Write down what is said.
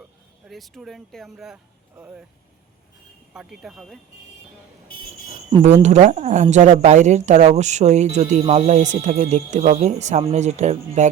রেস্টুরেন্টে আমরা পার্টিটা হবে। বন্ধুরা, যারা বাইরের তারা অবশ্যই যদি মালদা এসে থাকে দেখতে পাবে সামনে যেটা ব্যাক।